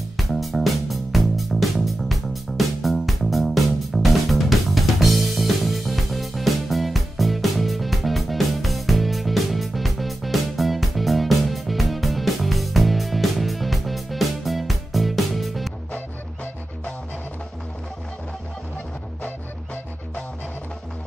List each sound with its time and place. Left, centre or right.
0.2 s music: centre
19.2 s music: left